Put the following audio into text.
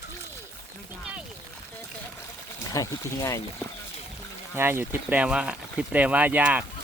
ที่ง่ายอยู่ ที่ง่ายอยู่ ง่ายอยู่ที่แปลว่ายาก